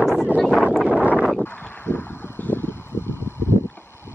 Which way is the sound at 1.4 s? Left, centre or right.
Left.